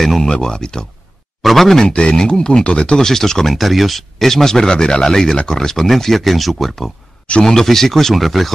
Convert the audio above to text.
En un nuevo hábito. Probablemente en ningún punto de todos estos comentarios es más verdadera la ley de la correspondencia que en su cuerpo. Su mundo físico es un reflejo.